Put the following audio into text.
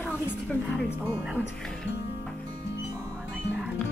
All these different patterns. Oh, that one's pretty. Oh, I like that.